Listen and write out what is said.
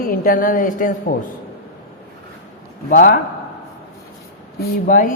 Internal resistance force বা P by.